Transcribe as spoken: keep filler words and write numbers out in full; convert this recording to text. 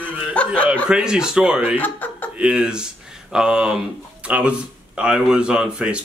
A crazy story is um, I was I was on Facebook.